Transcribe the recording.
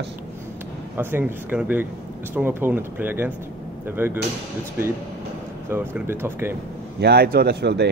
I think it's going to be a strong opponent to play against. They're very good with speed, so it's going to be a tough game. Yeah, I thought as well they